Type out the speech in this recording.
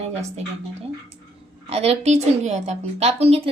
जास्त घेणार आहे. अद्रक टिचून घेऊयात आपण, कापून घेतलं.